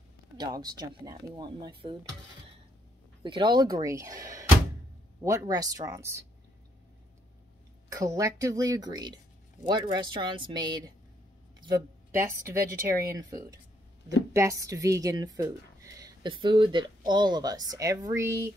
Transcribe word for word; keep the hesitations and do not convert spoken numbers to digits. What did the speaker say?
Dogs jumping at me wanting my food. We could all agree what restaurants, collectively agreed, what restaurants made the best vegetarian food, the best vegan food, the food that all of us, every